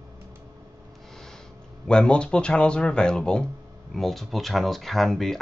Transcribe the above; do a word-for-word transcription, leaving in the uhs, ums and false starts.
Where multiple channels are available, multiple channels can be